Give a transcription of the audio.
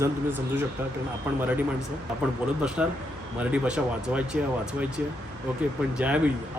तुम्ही समजू शकता, कारण आपण मराठी माणसं, आपण बोलत बसणार, मराठी भाषा वाचवायची आहे, वाचवायची आहे, ओके. पण ज्यावेळी